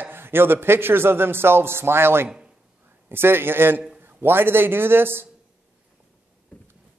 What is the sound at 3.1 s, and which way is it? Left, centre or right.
Speech, right.